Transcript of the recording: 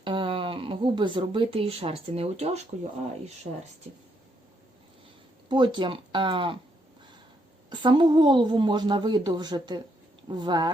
Губи зробити із шерсті, не утяжкою, а із шерсті. Потім саму голову можна видовжити вверх.